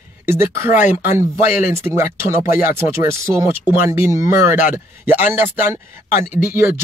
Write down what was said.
It's the crime and violence thing we are turn up a yard so much, where so much woman being murdered. You understand? And your